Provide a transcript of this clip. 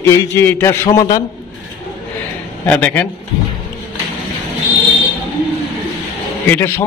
এই যে এটার সমাধান দেখেন, এটা।